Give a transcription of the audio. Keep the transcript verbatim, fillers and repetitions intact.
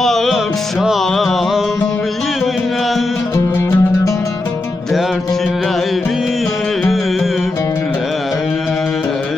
Akşam yine dertlerimle.